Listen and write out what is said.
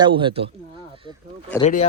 આવું હે તો રેડી.